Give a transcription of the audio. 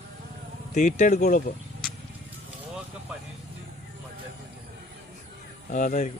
തീറ്റ എടുക്കുള്ളൂ അപ്പോൾ. അതായിരിക്കും.